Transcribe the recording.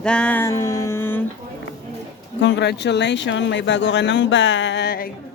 Done! Congratulations, may bago ka ng bag.